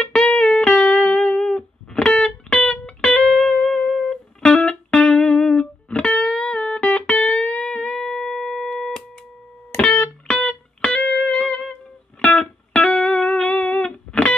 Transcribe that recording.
(no speech)